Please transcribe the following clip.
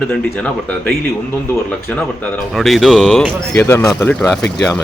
ದಂಡಿ ಜನ ಬರ್ತಾರೆ. ಡೈಲಿ 1-1.5 ಲಕ್ಷ ಜನ ಬರ್ತಾ ಇದಾರೆ. ನೋಡಿ, ಇದು ಕೇದಾರ್ನಾಥಲ್ಲಿ ಟ್ರಾಫಿಕ್ ಜಾಮ್.